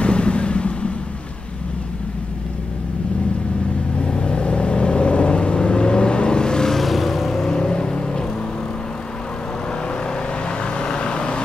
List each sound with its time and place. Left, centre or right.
0.0 s vehicle: left
4.0 s vehicle: left
6.8 s vehicle: centre
7.5 s vehicle: left
10.6 s vehicle: left